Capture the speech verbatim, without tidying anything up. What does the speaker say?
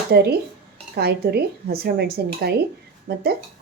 ತರಿ, ಕಾಯಿ ತುರಿ, ಹಸಿರು ಮೆಣಸಿನ್ಕಾಯಿ ಮತ್ತು.